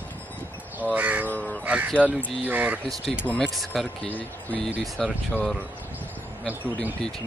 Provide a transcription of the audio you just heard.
और आर्कियोलॉजी और हिस्ट्री को मिक्स करके कोई रिसर्च और इंक्लूडिंग टीचिंग।